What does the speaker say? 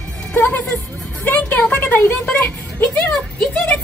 黒フェス出演権をかけたイベントで1位で。